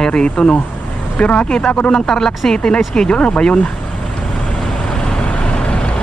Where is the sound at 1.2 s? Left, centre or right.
Left.